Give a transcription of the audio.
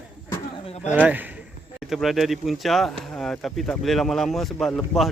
Alright. Kita berada di puncak, tapi tak boleh lama-lama sebab lebah.